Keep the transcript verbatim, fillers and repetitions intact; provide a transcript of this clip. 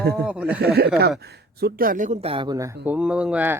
พุ่นน่ะ ครับสุดยอดเลยคุณตาคุณนะผมมาเบิ่งว่า